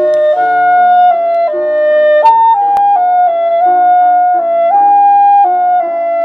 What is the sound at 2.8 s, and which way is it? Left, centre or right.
Music, right.